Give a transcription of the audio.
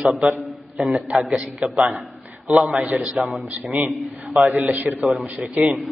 ልንሰበር ልንታገስ ይገባናል። اللهم أعز الإسلام والمسلمين وأذل الشرك والمشركين.